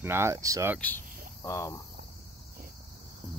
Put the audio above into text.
Not, it sucks.